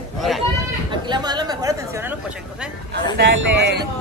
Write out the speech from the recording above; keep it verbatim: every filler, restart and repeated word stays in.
Aquí le vamos a dar la mejor atención a los pochencos, ¿eh? Ándale.